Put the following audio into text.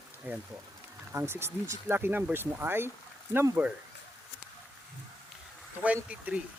Ayan po. Ang 6-digit lucky numbers mo ay number 23,